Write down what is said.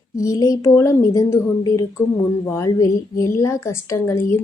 இலை போல மிதந்து கொண்டிருக்கும் உன் வாழ்வில் எல்லா கஷ்டங்களையும்.